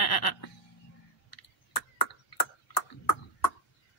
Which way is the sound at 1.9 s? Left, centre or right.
Left.